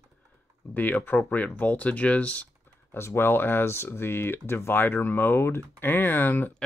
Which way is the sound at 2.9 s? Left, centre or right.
Left.